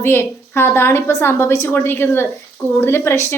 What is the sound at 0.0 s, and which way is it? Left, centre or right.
A woman's voice, left.